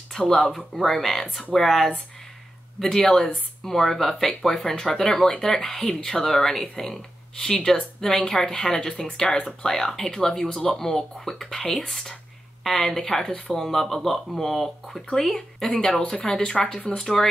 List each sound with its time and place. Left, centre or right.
0.3 s speech: centre